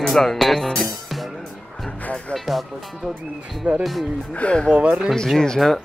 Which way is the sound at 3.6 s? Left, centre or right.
Right.